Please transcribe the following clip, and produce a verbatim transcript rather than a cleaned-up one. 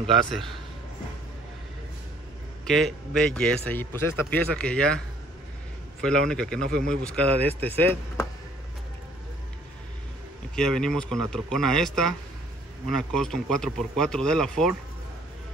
Gasser. Qué belleza. Y pues esta pieza que ya fue la única que no fue muy buscada de este set. Aquí ya venimos con la trocona esta, una custom cuatro por cuatro de la Ford.